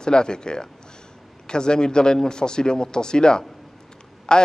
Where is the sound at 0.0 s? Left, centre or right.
Left.